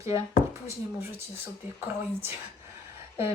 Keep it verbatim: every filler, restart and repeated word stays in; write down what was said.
I później możecie sobie kroić.